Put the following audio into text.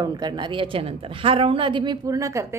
Round करणार याच्यानंतर. हा राऊंड आधी मी पूर्ण करते.